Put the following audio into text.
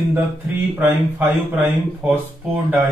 In the 3 prime 5 prime phosphodiester.